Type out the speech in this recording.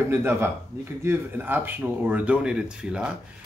Nedava. You could give an optional or a donated tefillah.